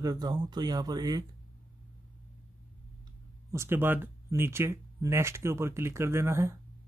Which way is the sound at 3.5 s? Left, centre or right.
Centre.